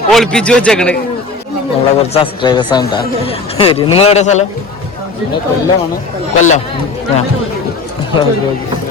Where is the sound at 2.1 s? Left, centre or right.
Centre.